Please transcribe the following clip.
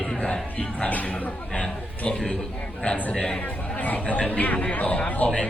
ที่การอีกทางหนึ่งนะก็คือการแสดงความกตัญญูต่อพ่อแม่